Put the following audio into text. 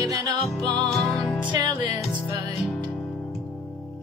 Giving up on till it's fight.